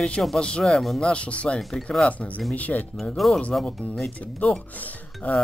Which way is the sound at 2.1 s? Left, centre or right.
Left.